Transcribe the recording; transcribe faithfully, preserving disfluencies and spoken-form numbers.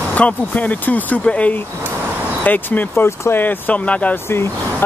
Kung Fu Panda two, Super eight, X-Men First Class, something I gotta see.